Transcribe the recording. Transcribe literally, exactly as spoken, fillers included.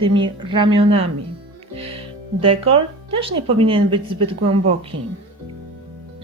Tymi ramionami. Dekolt też nie powinien być zbyt głęboki.